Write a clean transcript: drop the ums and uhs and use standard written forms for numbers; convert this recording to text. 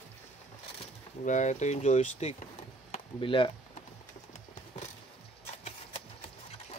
Diba, ito yung joystick. Bila.